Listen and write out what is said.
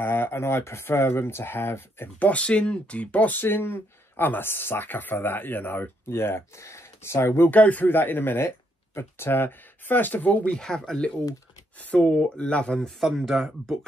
And I prefer them to have embossing, debossing. I'm a sucker for that, you know. Yeah. So we'll go through that in a minute. But first of all, we have a little Thor Love and Thunder book.